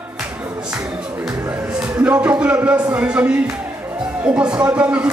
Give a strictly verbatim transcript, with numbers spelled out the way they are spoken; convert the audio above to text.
Il y a encore de la place, hein, les amis. On passera à table tout.